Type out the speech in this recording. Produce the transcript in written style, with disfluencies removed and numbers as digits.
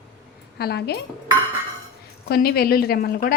అలాగే కొన్ని వెల్లుల్లి రెమ్మలు కూడా.